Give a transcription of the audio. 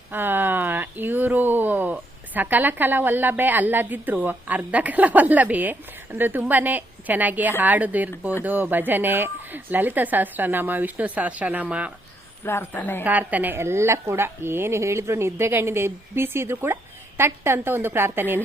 ಇವರು ಸಕಲ ಕಲಾ ವಲ್ಲಭೆ ಅಲ್ಲದಿದ್ರು ಅರ್ಧ ಕಲಾ ವಲ್ಲಭೆ. ಅಂದ್ರೆ ತುಂಬಾನೇ ಚೆನ್ನಾಗಿ ಹಾಡುದು ಇರ್ಬೋದು, ಭಜನೆ, ಲಲಿತ ಸಹಸ್ರನಾಮ, ವಿಷ್ಣು ಸಹಸ್ರನಾಮ, ಪ್ರಾರ್ಥನೆ. ಪ್ರಾರ್ಥನೆ ಎಲ್ಲ ಕೂಡ ಏನು ಹೇಳಿದ್ರು ನಿದ್ದೆಗಣ್ಣಿಂದ ಎಬ್ಬಿಸಿದ್ರು ಕೂಡ ತಟ್ ಅಂತ ಒಂದು ಪ್ರಾರ್ಥನೆಯನ್ನು.